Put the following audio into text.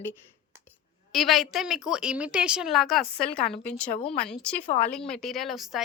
ఇవైతే మీకు ఇమిటేషన్ లాగా అస్సలు కనిపించవు. మంచి ఫాలింగ్ మెటీరియల్ వస్తాయి.